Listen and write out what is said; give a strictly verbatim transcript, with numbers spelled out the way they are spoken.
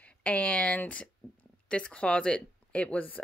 And this closet, it was